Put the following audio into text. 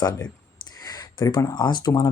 चालले आहेत. तरी पण आज तुम्हाला.